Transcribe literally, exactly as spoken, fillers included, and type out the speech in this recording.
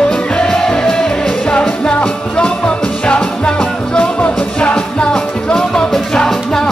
Shout now, jump up and shout now, jump up and shout now, jump up and shout now.